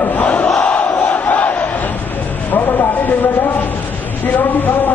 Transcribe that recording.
ขอประกาศนิดนึงนะครับพี่น้องที่เขามา